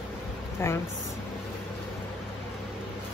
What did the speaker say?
Thanks.